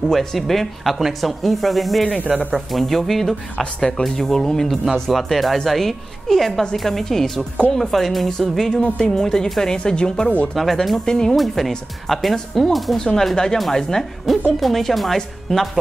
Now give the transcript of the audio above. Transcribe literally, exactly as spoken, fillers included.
U S B, a conexão infravermelho, a entrada para fone de ouvido, as teclas de volume do, nas laterais aí, e é basicamente isso. Como eu falei no início do vídeo, não tem muita diferença de um para o outro. Na verdade, não tem nenhuma diferença, apenas uma funcionalidade a mais, né? Um componente a mais na placa.